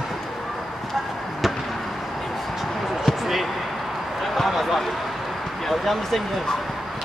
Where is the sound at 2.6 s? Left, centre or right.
Centre.